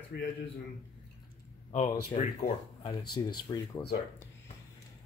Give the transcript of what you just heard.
Three edges and Oh, okay. Esprit de corps. I didn't see the esprit de corps. Sorry.